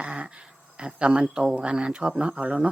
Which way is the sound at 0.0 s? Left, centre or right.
Right.